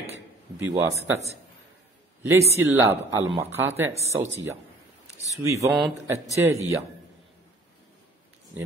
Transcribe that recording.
بواسطة les syllabes المقاطع الصوتية suivantes التالية.